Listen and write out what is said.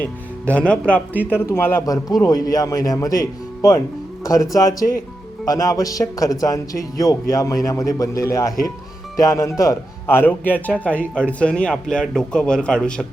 धनप्राप्ती तर तुम्हाला भरपूर होईल या महिन्यामध्ये, पण खर्चाचे, अनावश्यक खर्चांचे योग या महिन्यामध्ये बनलेले आहेत. त्यानंतर आरोग्याच्या काही अडचणी आपल्या डोकं वर काढू शकतात.